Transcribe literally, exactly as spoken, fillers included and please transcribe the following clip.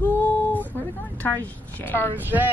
Where are we going? Target. Target.